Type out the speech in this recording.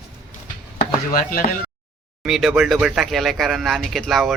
म्हणजे वाट लागायला. मी डबल डबल टाकलेला आहे, कारण अनिकेतला आवड.